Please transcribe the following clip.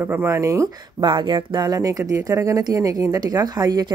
ප්‍රමාණයෙන් භාගයක් දාලානේ ඒක දිය කරගෙන තියෙන එක හින්දා ටිකක් හයිය.